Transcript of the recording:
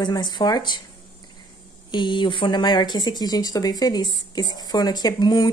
Coisa mais forte. E o forno é maior que esse aqui, gente, tô bem feliz. Porque esse forno aqui é muito